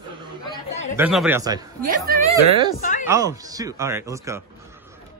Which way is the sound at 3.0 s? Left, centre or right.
Centre.